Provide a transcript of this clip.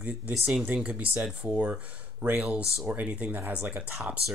The same thing could be said for rails or anything that has like a top surface.